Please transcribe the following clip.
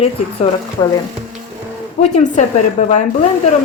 30-40 хвилин. Потім все перебиваємо блендером.